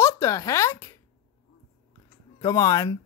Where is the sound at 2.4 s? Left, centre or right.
Centre.